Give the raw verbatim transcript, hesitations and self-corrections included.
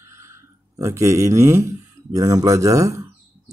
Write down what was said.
Okey, ini bilangan pelajar.